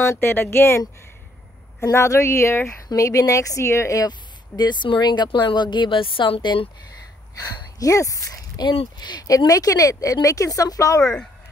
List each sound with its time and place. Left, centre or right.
0.0 s speech: left
4.6 s speech: left
7.3 s speech: left
8.6 s speech: left